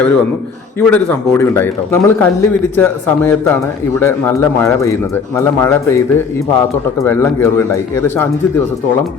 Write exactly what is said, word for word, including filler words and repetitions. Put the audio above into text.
Level വന്നു. ഇവിടെ ഒരു സംഭവം കൂടി ഉണ്ടായി കേട്ടോ. നമ്മൾ കല്ല് വിരിച്ച സമയത്താണ് ഇവിടെ നല്ല മഴ പെയ്യുന്നത്. നല്ല മഴ പെയ്ത് ഈ ഭാഗത്തോട്ടൊക്കെ വെള്ളം കയറുകയുണ്ടായി. ഏകദേശം അഞ്ച് ദിവസത്തോളം.